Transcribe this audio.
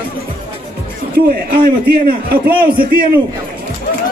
Tu je, ajmo Tijana, aplauz za Tijanu.